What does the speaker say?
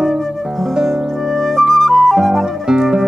(no speech)